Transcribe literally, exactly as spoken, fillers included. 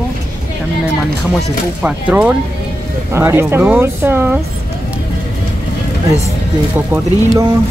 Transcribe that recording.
También le manejamos el Paw Patrol, Mario Bros, este, Cocodrilo.